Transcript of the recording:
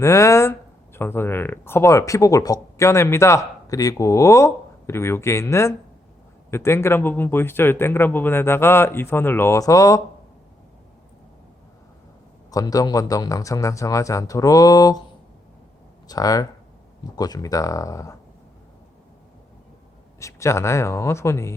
있는 전선을 커버 피복을 벗겨냅니다. 그리고 여기에 있는 이 땡그란 부분 보이시죠? 이 땡그란 부분에다가 이 선을 넣어서 건덩건덩 낭창낭창하지 않도록 잘 묶어줍니다. 쉽지 않아요, 손이.